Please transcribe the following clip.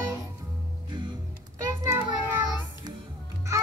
There's nowhere else.